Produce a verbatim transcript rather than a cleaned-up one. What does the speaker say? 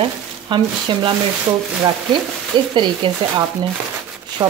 हम शिमला मिर्च को रख के इस तरीके से आपने।